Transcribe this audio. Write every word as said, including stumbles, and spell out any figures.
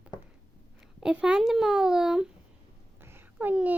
Efendim oğlum. Anne.